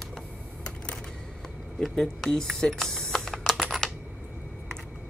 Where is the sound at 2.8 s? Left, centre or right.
Centre.